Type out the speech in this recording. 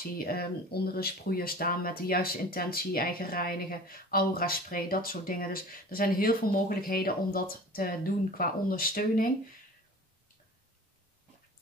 Onder een sproeier staan met de juiste intentie, je eigen reinigen, aura spray, dat soort dingen. Dus er zijn heel veel mogelijkheden om dat te doen qua ondersteuning.